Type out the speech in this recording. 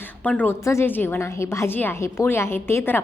पण रोजचं जे जेवण आहे, भाजी आहे, पोळी आहे, ते तर.